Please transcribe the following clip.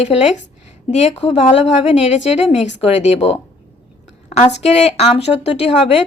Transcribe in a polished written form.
Flakes দিয়ে খুব ভালোভাবে নেড়েচেড়ে মিক্স করে দেব। আজকের এই আমসত্ত্বটি হবে।